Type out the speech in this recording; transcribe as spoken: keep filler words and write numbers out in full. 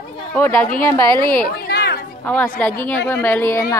Oh, dagingnya Mbak Eli. Awas dagingnya gue Mbak Eli enak.